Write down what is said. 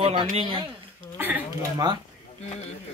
La niña. Mamá.